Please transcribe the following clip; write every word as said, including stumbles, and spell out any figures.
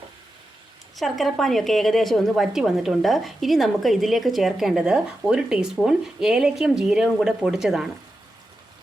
ശർക്കരപ്പാനിയൊക്കെ ഏകദേശം ഒന്ന് വറ്റി വന്നിട്ടുണ്ട്. ഇനി നമുക്ക് ഇതിലേക്ക് ചേർക്കേണ്ടത് ഒരു ടീസ്പൂൺ ഏലക്കയും ജീരകവും കൂടെ പൊടിച്ചതാണ്.